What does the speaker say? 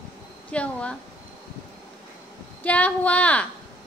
क्या हुआ? क्या हुआ?